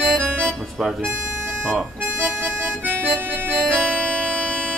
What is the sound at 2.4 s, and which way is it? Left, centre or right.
Music, right.